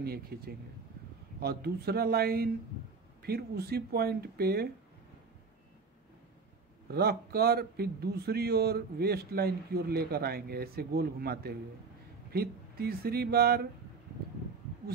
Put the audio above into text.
ये खींचेंगे और दूसरा लाइन फिर उसी पॉइंट पे रख कर फिर दूसरी ओर वेस्ट लाइन की ओर लेकर आएंगे, ऐसे गोल घुमाते हुए। फिर तीसरी बार।